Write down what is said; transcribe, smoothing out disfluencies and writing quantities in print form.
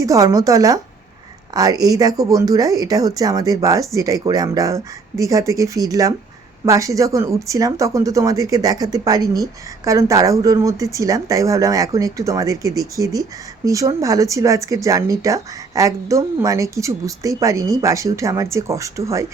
ধর্মতলা। আর এই দেখো বন্ধুরা, এটা হচ্ছে আমাদের বাস, যেটাই করে আমরা দীঘা থেকে ফিরলাম। বাসে যখন উঠছিলাম তখন তো তোমাদেরকে দেখাতে পারিনি, কারণ তাড়াহুড়োর মধ্যে ছিলাম, তাই ভাবলাম এখন একটু তোমাদেরকে দেখিয়ে দিই। ভীষণ ভালো ছিল আজকের জার্নিটা, একদম মানে কিছু বুঝতেই পারিনি বাসে উঠে আমার যে কষ্ট হয়।